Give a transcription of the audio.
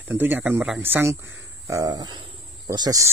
Tentunya akan merangsang proses.